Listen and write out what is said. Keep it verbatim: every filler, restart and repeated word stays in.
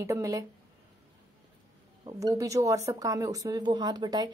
मिले, वो भी जो और सब काम है उसमें भी वो हाथ बटाए।